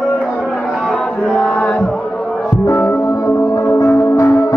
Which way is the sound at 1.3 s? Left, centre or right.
Centre.